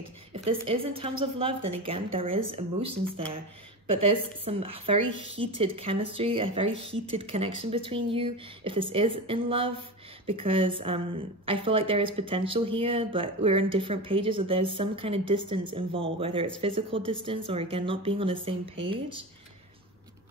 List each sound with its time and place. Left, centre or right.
0.3 s a woman's voice: centre
4.5 s speech: centre